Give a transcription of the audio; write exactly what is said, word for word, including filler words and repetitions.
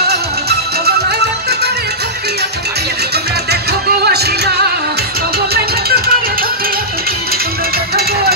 কমলায় নৃত্য করে থমকিয়া থমকিয়া, তোমরা দেখো গো আসিয়া। কমলায় নৃত্য করে থমকিয়া থমকিয়া, তোমরা দেখো গো।